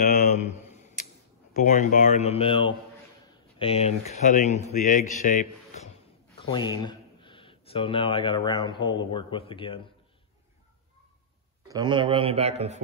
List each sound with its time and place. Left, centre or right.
0.0 s a sound: left
1.6 s speech: left
6.5 s speech: centre
11.6 s a man's voice: centre